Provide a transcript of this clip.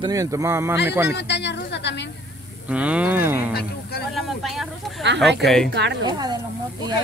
Entretenimiento, más mecánico. Hay una montaña rusa también. Por la montaña rusa. Ajá, hay que buscarlo.